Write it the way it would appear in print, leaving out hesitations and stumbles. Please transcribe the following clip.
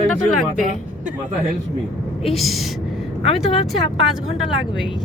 ঘন্টা তো লাগবে। মাথা হেল্পস মি। ইস, আমি তো ভাবছি 5 ঘন্টা লাগবেই।